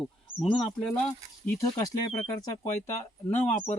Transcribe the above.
म्हणून आपल्याला इथं कसल्याही प्रकारचा कोयता न वापर.